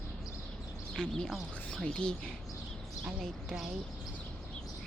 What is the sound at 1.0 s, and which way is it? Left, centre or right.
Speech, centre.